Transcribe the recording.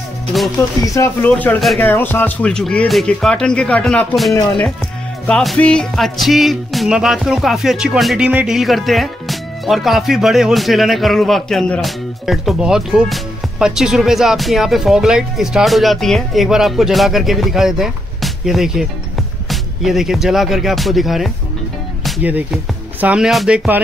तो दोस्तों तीसरा फ्लोर चढ़ करके आया हूँ, सांस फूल चुकी है। देखिए कार्टन के कार्टन आपको मिलने वाले हैं। काफ़ी अच्छी, मैं बात करूँ काफ़ी अच्छी क्वांटिटी में डील करते हैं और काफ़ी बड़े होलसेलर हैं करोल बाग के अंदर आप। तो बहुत खूब 25 रुपये से आपकी यहाँ पे fog light start हो जाती हैं। एक बार आपको जला करके भी दिखा देते हैं। ये देखिए, ये देखिए जला करके आपको दिखा रहे हैं। ये देखिए सामने आप देख पा रहे हैं।